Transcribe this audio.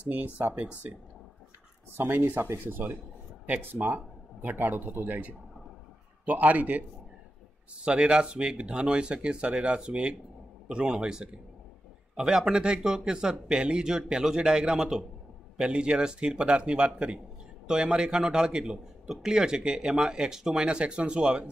ની સાપેક્ષે, સમયની સાપેક્ષે, સોરી, એક્સમાં ઘટાડો થતો જાય છે. તો આ રીતે સરેરાશ વેગ ધન હોઈ શકે, સરેરાશ વેગ ઋણ હોઈ શકે. હવે આપણને થાય તો કે સર, પહેલો જે ડાયાગ્રામ હતો, પહેલી જ્યારે સ્થિર પદાર્થની વાત કરી તો એમાં રેખાનો ઢાળ કેટલો? તો ક્લિયર છે કે એમાં x2 minus x1 શું આવે?